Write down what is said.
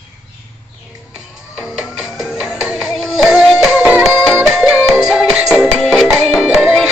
Anh ơi, ta đã mất nhau rồi, giờ thì anh ơi.